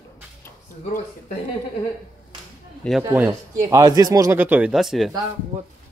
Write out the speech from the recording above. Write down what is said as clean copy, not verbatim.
Сбросит. Я понял. А здесь можно готовить, да, себе? Да, вот.